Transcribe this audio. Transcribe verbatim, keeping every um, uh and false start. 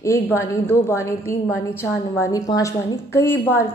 एक बार नहीं, दो बार नहीं, तीन बार नहीं, चार बार नहीं, पांच बार नहीं, कई बार।